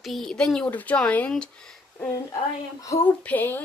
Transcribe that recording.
Then you would have joined, and I am hoping.